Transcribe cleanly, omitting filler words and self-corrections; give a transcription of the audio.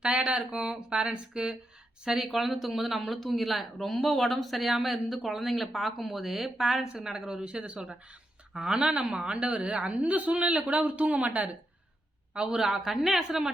டயர்டாக இருக்கும் பேரண்ட்ஸ்க்கு. சரி, குழந்தை தூங்கும்போது நம்மளும் தூங்கிடலாம். ரொம்ப உடம்பு சரியாமல் இருந்து குழந்தைங்கள பார்க்கும்போது பேரண்ட்ஸுக்கு நடக்கிற ஒரு விஷயத்த சொல்கிறேன். ஆனால் நம்ம ஆண்டவர் அந்த சூழ்நிலையில கூட அவர் தூங்க மாட்டார். அவர் கண்ணே அசர மாட்டார்.